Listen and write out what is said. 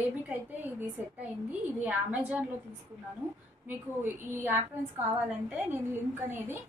బేబీకి అయితే ఇది సెట్ అయింది. ఇది అమెజాన్లో తీసుకున్నాను. మీకు ఈ యాప్రన్స్ కావాలంటే నేను లింక్ అనేది